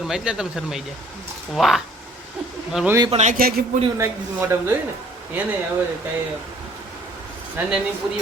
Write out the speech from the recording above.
એટલે તમે શરમાઈ જાય. વાહ, મારી મમ્મી પણ આખી આખી પૂરી નાખી દીધી મોઢામાં, જોયું ને? એને હવે કઈ નાની નાની પૂરી.